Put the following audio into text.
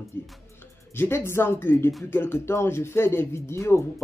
J'étais disant que depuis quelque temps, je fais des vidéos vous